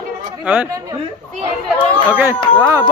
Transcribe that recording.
A ver. Ok, wow.